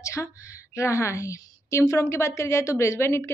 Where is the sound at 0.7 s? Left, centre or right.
Left.